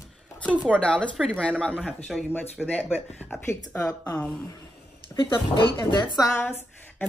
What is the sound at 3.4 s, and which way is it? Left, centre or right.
Speech, left.